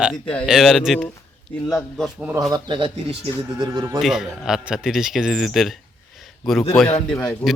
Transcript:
এবারে 3 লাখ 10-15 হাজার টাকা 30 কেজি দুধের গরু কই পাবে? আচ্ছা, 30 কেজি দুধের গরু কই? গ্যারান্টি ভাই।